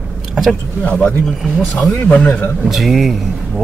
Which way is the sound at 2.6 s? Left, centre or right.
Centre.